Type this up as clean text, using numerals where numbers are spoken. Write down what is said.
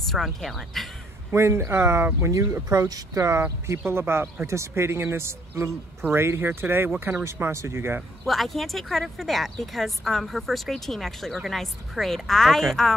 Strong talent. When you approached people about participating in this little parade here today, what kind of response did you get? Well, I can't take credit for that because her first grade team actually organized the parade. I